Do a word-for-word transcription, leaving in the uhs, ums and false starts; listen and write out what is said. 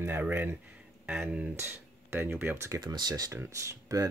They're in, and then you'll be able to give them assistance. But